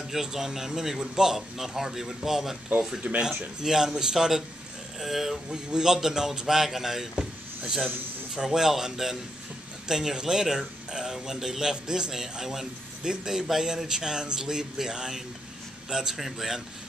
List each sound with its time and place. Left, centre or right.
0.0 s speech: centre
3.1 s speech: right; by 5.4 s centre
5.5 s speech: centre
8.5 s speech: centre
16.2 s speech: centre